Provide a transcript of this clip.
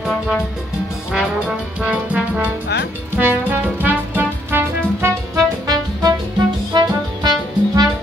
Ha?